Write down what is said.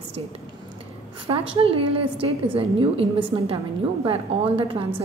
Estate. Fractional real estate is a new investment avenue where all the transactions